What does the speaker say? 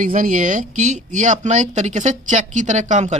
Reason ये है कि ये अपना एक तरीके से चेक की तरह काम करेगा।